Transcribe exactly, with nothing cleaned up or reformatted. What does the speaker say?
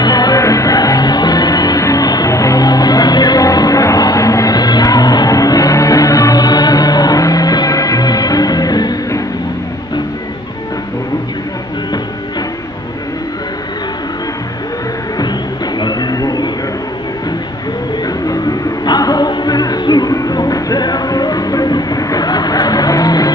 I hope this suit don't tear up.